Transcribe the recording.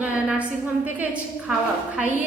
Nursing home থেকে খাইয়ে।